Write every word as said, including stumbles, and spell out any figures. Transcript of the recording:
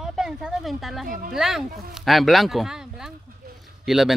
Estaba pensando pintarlas en blanco. Ah, en blanco. Ajá, en blanco. Y las